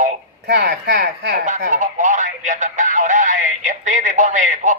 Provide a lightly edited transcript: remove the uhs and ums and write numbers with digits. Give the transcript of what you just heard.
ค่ะ ค่ะ ค่ะ ค่ะ ขอให้เดือนสกาวได้ เอฟซีที่พวกนี้ทั่ว